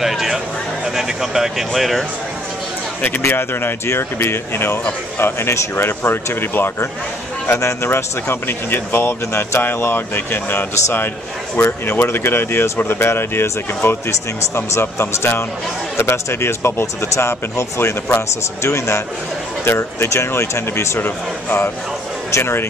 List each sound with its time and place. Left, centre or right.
0.0 s a sound: centre
0.8 s speech: centre
3.3 s speech: left
7.6 s speech: left
16.8 s speech: left
19.6 s speech: left
21.0 s speech: left